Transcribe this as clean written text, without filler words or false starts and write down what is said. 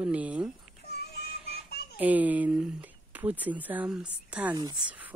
And putting some stands.